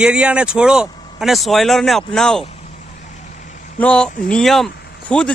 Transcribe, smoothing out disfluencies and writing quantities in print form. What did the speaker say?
એરિયાને છોડો અને સોયલરને અપનાવો નો નિયમ ખુદ.